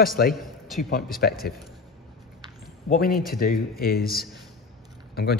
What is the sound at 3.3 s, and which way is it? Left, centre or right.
Speech, left.